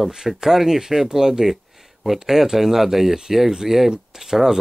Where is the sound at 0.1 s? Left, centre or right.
Centre.